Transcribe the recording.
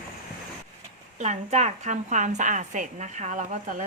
หลังจากทำความสะอาดเสร็จนะคะ เราก็จะเริ่ม